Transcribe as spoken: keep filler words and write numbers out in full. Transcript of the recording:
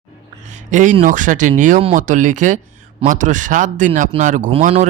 এই নকশাটি নিয়ম মতো লিখে মাত্র সাত দিন আপনার ঘুমানোর।